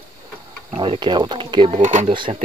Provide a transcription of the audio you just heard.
Olha aqui a outra que quebrou quando eu sentei.